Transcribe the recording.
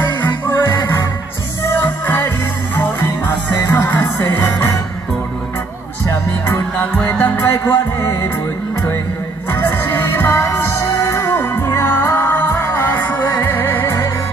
杯，尽量来啉予伊嘛西嘛西。无论有啥物困难，袂当解决的问题，就是莫想遐多。